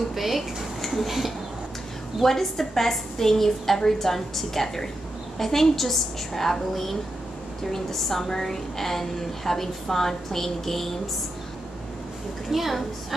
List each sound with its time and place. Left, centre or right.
0.1 s speech: centre
0.8 s a sound: centre
2.2 s a woman's voice: centre
12.4 s a woman's voice: centre